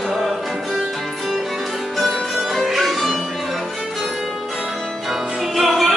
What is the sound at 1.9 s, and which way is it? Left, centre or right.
Music, centre.